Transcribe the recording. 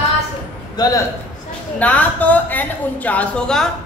गलत। ना तो N 49 होगा।